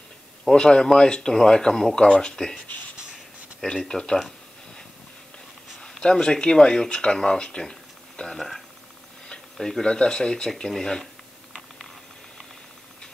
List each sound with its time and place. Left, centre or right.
0.6 s speech: left
3.6 s speech: centre
5.8 s speech: centre
8.4 s speech: centre
9.8 s speech: centre